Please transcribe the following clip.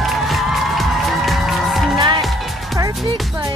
It's not perfect, but.